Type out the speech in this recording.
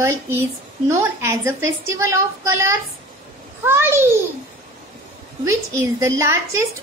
Is known as a festival of colors? Holi. Which is the largest